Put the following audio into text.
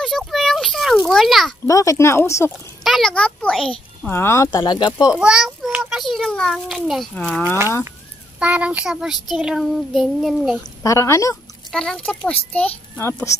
Usok po yung saranggola. Bakit nausok? Talaga po eh. Ah, talaga po. Huwag po kasi nangangan eh. Ah, Parang sa poste lang din yun eh. Parang ano? Parang sa poste. Ah, poste.